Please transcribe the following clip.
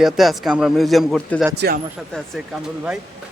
আজকে আমরা মিউজিয়াম ঘুরতে যাচ্ছি। আমার সাথে আছে কামরুল ভাই।